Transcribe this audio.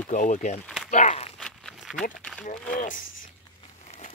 Go again. Ah! What?